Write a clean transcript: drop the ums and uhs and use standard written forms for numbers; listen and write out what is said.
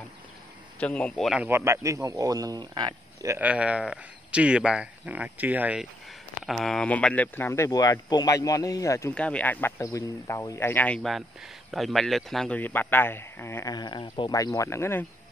អញ្ចឹងបងប្អូនអនុវត្តបែបនេះបងប្អូននឹងអាចជាបាទនឹងអាចជាហើយមិនបាច់លេបថ្នាំទេព្រោះពងបែកមាត់នេះជួនកាលវាអាចបាត់ទៅវិញដោយឯងឯងបាទដោយមិនបាច់លេបថ្នាំក៏វាបាត់ដែរអាពងបែកមាត់ហ្នឹងណា។